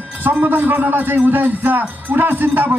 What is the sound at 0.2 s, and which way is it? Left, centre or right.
A man's voice, right.